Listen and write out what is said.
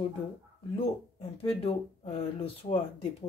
L'eau, un peu d'eau le soir déposée.